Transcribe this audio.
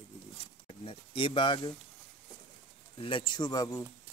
लगनर। ए बाग Lachhu बाबू।